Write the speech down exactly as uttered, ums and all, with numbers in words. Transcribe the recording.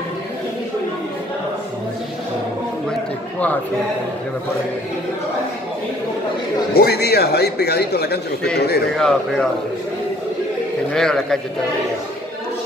cincuenta y cuatro, se me acuerdo bien. Vos vivías ahí pegadito a la cancha de los sí, Petroleros. Pegado, pegado, sí. Que no era la cancha todavía.